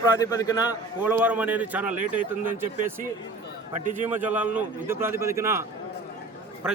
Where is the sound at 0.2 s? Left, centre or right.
Centre.